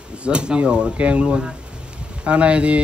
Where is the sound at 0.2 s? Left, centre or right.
Right.